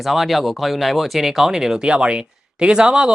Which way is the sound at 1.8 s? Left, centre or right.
Right.